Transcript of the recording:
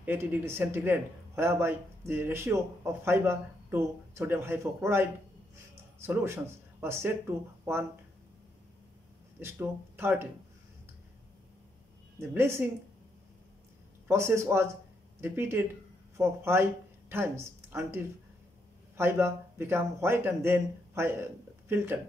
80 degrees centigrade, whereby the ratio of fiber to sodium hypochlorite solutions was set to 1:13. The bleaching process was repeated for 5 times until fiber became white and then filtered.